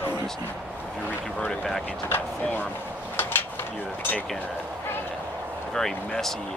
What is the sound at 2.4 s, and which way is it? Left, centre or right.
Speech, left.